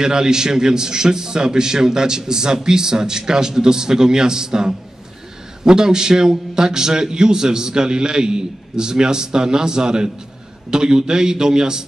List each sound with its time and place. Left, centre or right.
0.0 s a man's voice: right